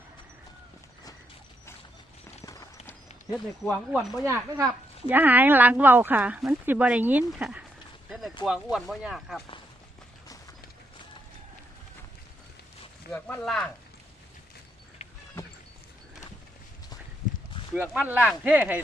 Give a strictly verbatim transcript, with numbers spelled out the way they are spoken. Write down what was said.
เฮ็ดในกวางอ้วนบ่ยากนะครับ อย่าหายหลังเบาค่ะ มันสิบ่ได้ยินค่ะ เฮ็ดในกวางอ้วนบ่ยากครับ เปลือกมันล่าง เปลือกมันล่างเทให้